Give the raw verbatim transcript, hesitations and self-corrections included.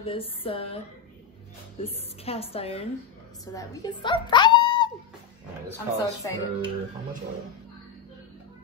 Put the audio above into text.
This, uh, this cast iron so that we can start frying. All right, this I'm so excited. For how much oil?